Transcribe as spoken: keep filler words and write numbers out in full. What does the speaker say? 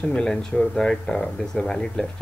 Will ensure that uh, this is a valid left.